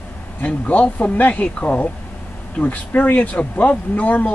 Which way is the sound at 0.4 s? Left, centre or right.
Left.